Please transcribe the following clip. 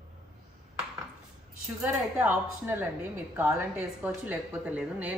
Sugar అయితే optional అండి, మీరు కావాలంటే వేసుకోవచ్చు, లేకపోతే లేదు. నేను